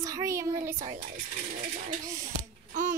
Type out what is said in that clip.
Sorry, I'm really sorry, guys. I'm really sorry.